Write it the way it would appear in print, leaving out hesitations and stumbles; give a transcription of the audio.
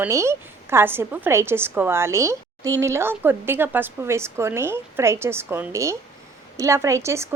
కాసేపు ఫ్రై చేసుకోవాలి. దీనిలో కొద్దిగా పసుపు వేసుకొని ఫ్రై చేసుకోండి. ఇలా ఫ్రై చేసుకు.